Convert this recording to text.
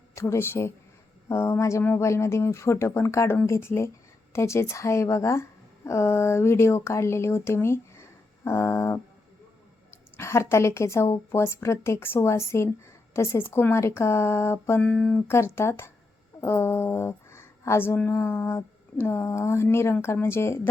थोडेसे माझ्या मोबाईलमध्ये मी फोटो पण काढून घेतले, त्याचेच आहे बघा व्हिडिओ काढलेले होते मी. हरतालिकेचा उपवास प्रत्येक सुवासीन तसेच कुमारिका पण करतात. अजून निरंकार म्हणजे.